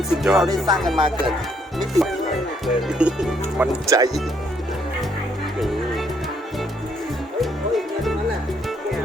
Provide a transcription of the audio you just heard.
สิ่งที่เราได้สร้างกันมาเกิดมิติ มั่นใจ นี่